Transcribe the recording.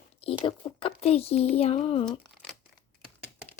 이게 복합팩이에요.